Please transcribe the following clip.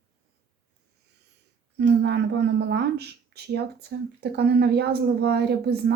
Не знаю, напевно, меланж, чи як це? Така ненав'язлива рябизна.